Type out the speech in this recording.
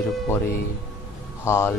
পরে হাল।